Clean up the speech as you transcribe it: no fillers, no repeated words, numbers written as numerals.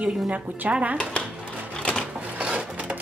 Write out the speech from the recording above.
Y una cuchara.